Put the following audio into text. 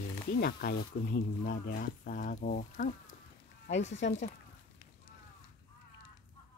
仲良くみんなで朝ごはん。はい、うすしゃんちゃん。